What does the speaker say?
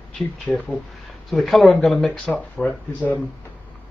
Cheap, cheerful. So the colour I'm going to mix up for it is